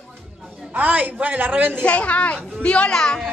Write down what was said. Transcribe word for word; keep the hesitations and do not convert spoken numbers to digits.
Ay, bueno, la revendida. Say hi. Di hola.